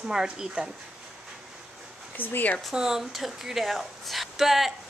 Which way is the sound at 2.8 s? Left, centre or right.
Centre.